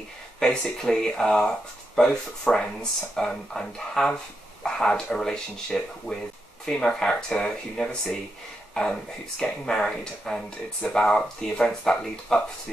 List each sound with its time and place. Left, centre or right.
0.4 s speech: centre